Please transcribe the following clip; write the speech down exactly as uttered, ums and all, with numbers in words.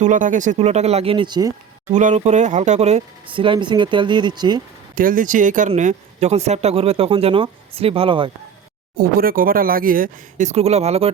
তুলা থাকে সেই তুলাটাকে লাগিয়ে নিচ্ছি। তুলার উপরে হালকা করে সেলাই মেশিনে তেল দিয়ে দিচ্ছি। তেল দিচ্ছি এই কারণে, যখন শ্যাপটা ঘুরবে তখন যেন স্লিপ ভালো হয়। উপরে কভারটা লাগিয়ে স্ক্রুগুলো ভালো করে।